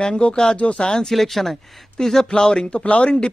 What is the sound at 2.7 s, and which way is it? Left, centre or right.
Speech, left.